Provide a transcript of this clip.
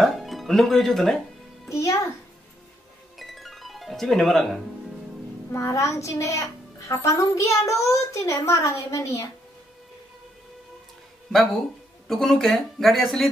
Undung ko huju tana? Iya. Chimine maranga? Marang chine hapanum giya ando chine marang e menia. Babu, tukunu ke gadi asli.